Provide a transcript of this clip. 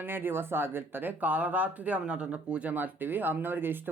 ದಿವಸ ಆಗಿರ್ತದೆ. ಕಾಲರಾತ್ರಿ ಅಮ್ಮನವರನ್ನು ಪೂಜೆ ಮಾಡ್ತೀವಿ. ಅಮ್ಮನವರಿಗೆ ಇಷ್ಟ.